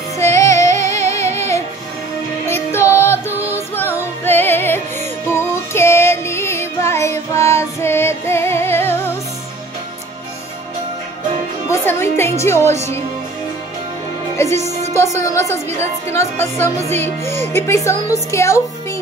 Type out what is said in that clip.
E todos vão ver o que Ele vai fazer, Deus. Você não entende hoje. Existem situações nas nossas vidas que nós passamos e pensamos que é o fim.